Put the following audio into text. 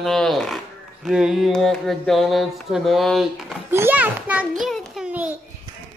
Do you want McDonald's tonight? Yes, now give it to me.